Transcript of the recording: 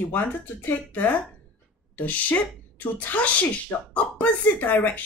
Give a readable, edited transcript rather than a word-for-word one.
He wanted to take the ship to Tarshish, the opposite direction.